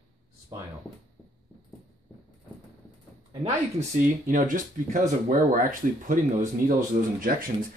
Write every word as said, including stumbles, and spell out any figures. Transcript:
Spinal. And now you can see, you know, just because of where we're actually putting those needles, those injections,